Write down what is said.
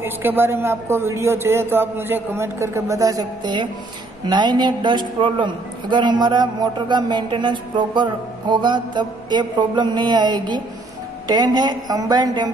इसके बारे में आपको वीडियो चाहिए तो आप मुझे कमेंट करके बता सकते हैं। 9 है डस्ट प्रॉब्लम। अगर हमारा मोटर का मेंटेनेंस प्रॉपर होगा तब ये प्रॉब्लम नहीं आएगी। 10 है अम्बाइन।